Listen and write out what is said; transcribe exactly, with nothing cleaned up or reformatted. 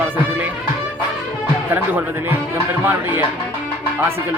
அவசரத்திலே கலந்து கொள்வதிலே எம்பெருமானுடைய ஆசிகள்.